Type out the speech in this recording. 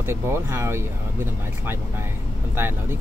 Portable ហើយមានតម្លៃថ្លៃផងដែរប៉ុន្តែឥឡូវនេះ។